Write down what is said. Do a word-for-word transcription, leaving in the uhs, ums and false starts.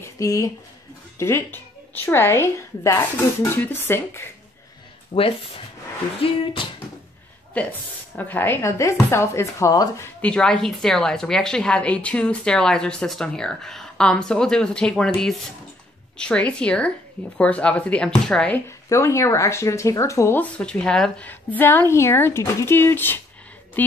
The tray that goes into the sink with this. Okay, now this itself is called the dry heat sterilizer. We actually have a two sterilizer system here. Um, so what we'll do is we'll take one of these trays here, of course, obviously the empty tray. Go in here, we're actually gonna take our tools, which we have down here. Do, do, do, do.